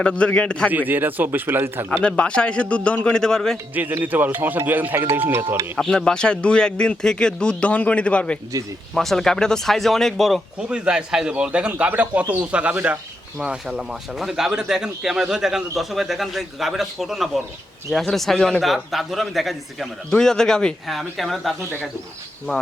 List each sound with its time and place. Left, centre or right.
0.0 s speech: centre
0.7 s speech: right
2.0 s speech: centre
3.8 s speech: right
5.4 s speech: right
5.7 s speech: centre
9.0 s speech: centre
10.6 s a man's voice: centre
13.4 s speech: centre